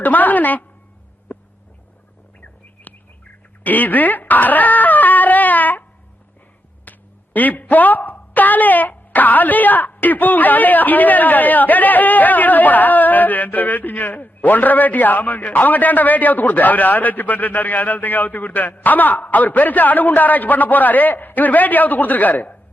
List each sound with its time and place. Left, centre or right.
0.0 s speech: left
1.3 s a sound: left
2.9 s bird: left
3.6 s a sound: left
6.9 s quack: left
7.3 s speech: left